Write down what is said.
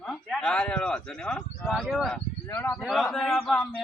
હા, રેડો, વાંધો નહીં હો. આગેવાન. લેવડો આપણે. લેવડો.